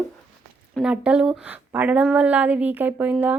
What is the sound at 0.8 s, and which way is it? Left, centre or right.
Speech, centre.